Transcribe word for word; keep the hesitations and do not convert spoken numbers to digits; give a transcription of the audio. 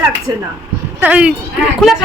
লাগছে না। তাই খুলে।